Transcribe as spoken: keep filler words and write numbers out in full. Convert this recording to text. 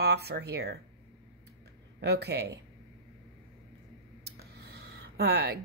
Offer here. Okay. Uh,